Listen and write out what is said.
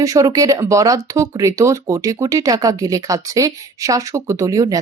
সড়কের বরাদ্দকৃত কোটি কোটি টাকা গিলে খাচ্ছে শাসক দলীয়।